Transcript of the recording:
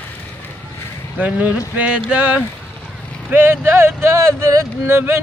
که نور پیدا پیدا د حضرت نبی.